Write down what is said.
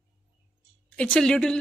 It's a little